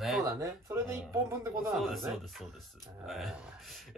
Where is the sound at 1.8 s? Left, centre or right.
Centre.